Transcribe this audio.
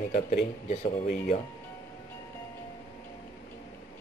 Ni Kathryn dyan sa Korea.